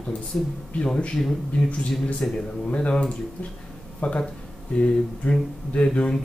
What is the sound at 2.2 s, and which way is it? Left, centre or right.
Speech, centre.